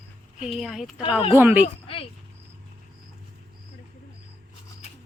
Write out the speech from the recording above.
हे आहेत राव घोंबे.